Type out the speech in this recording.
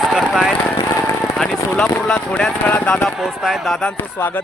करतायत आणि सोलापूरला थोड्याच वेळात दादा पोहोचतायत. दादांचं स्वागत.